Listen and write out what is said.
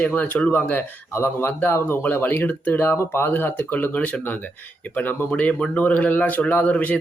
சொல்லுவாங்க. அவங்க வந்தால் அவங்க உங்களை வழிகெடுத்துடாம பாதுகாத்து கொள்ளுங்கன்னு சொன்னாங்க. இப்போ நம்முடைய முன்னோர்கள் எல்லாம் சொல்லாத ஒரு விஷயத்தை.